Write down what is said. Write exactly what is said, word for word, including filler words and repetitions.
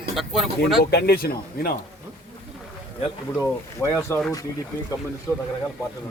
తక్కువ అనుకోకుండా. దీనికి ఒక కండిషన్ వినా. ఇప్పుడు వైఎస్ఆర్, టీడీపీ, కమ్యూనిస్టు రకరకాల పార్టీలు.